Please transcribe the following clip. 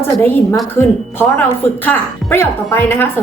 จะได้ยินมากขึ้น เพราะเราฝึกค่ะ ประโยคต่อไปนะคะ